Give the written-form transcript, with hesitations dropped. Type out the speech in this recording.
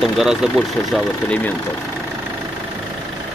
Там гораздо больше ржавых элементов.